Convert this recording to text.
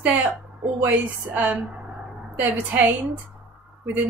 They're always they're retained within.